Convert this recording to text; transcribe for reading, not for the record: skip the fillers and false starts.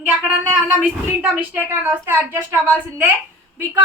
ఇంకెక్కడన్నా ఏమన్నా misprint mistake అని వస్తే అడ్జస్ట్ అవ్వాల్సిందే. Because.